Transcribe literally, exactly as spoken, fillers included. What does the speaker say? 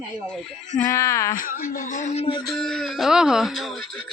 હા, ઓહો.